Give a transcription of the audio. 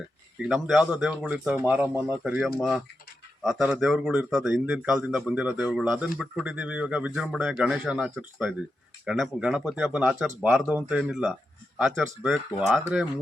ಈಗ ನಮ್ದು ಯಾವುದೋ ದೇವ್ರುಗಳು ಇರ್ತವೆ, ಮಾರಮ್ಮನ, ಕರಿಯಮ್ಮ, ಆ ಥರ ದೇವ್ರುಗಳು ಇರ್ತದೆ, ಹಿಂದಿನ ಕಾಲದಿಂದ ಬಂದಿರೋ ದೇವ್ರುಗಳು. ಅದನ್ನು ಬಿಟ್ಬಿಟ್ಟಿದ್ದೀವಿ. ಇವಾಗ ವಿಜೃಂಭಣೆ ಗಣೇಶನ ಆಚರಿಸ್ತಾ ಇದೀವಿ. ಗಣಪತಿ ಹಬ್ಬನ ಆಚರಿಸಬಾರ್ದು ಅಂತ ಏನಿಲ್ಲ, ಆಚರಿಸ್ಬೇಕು. ಆದರೆ.